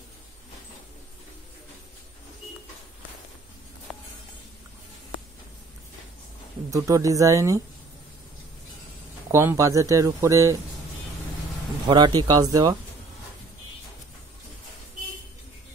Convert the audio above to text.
দুটো ডিজাইনই কম বাজেটের উপরে ভরাটি কাজ দেওয়া।